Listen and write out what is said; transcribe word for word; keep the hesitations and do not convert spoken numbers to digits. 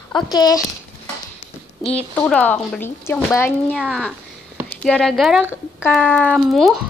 Oke. Gitu dong, beli yang banyak. Gara-gara kamu.